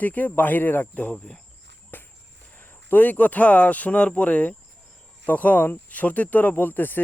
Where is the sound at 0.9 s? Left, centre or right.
Centre.